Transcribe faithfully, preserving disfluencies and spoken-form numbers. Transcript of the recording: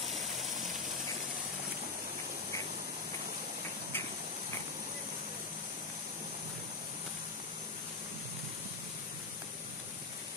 (no speech)